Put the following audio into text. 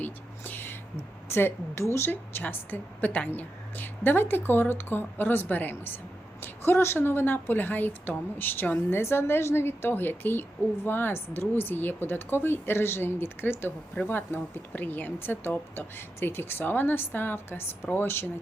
Це дуже часте питання. Давайте коротко розберемося. Хороша новина полягає в тому, що незалежно від того, який у вас, друзі, є податковий режим відкритого приватного підприємця, тобто це фіксована ставка, спрощена.